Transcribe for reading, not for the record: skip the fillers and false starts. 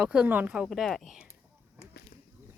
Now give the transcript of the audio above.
เอาเครื่องนอนเขาก็ได้